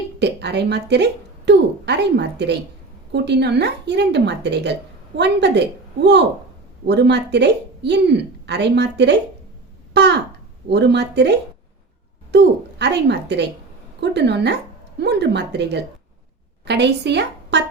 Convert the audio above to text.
8 அரை மாத்திரை, 2 அரை மாத்திரை, கூட்டினோம்னா 2 மாத்திரைகள். 9 ஓ ஒரு மாத்திரை, இன் அரை மாத்திரை, ப ஒரு மாத்திரை, து அரை மாத்திரை, கூட்டணும்னா 3 மாத்திரைகள். கடைசியா 10.